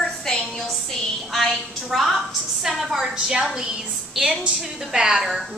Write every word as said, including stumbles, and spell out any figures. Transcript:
Thing you'll see, I dropped some of our jellies into the batter.